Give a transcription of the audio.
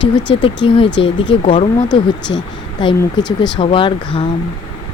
হচ্ছে তো কী হয়েছে, এদিকে গরমও তো হচ্ছে, তাই মুখে চোখে সবার ঘাম।